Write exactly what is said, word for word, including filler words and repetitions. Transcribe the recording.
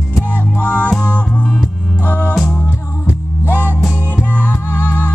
Get what I want. Oh, don't let me down.